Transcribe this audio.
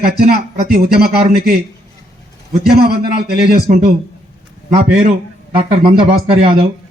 వచ్చిన ప్రతి ఉద్యమకారునికి ఉద్యమ వందనాలు తెలియజేసుకుంటూ, నా పేరు డాక్టర్ మంద భాస్కర్ యాదవ్.